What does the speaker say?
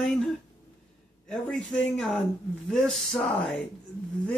Everything on this side,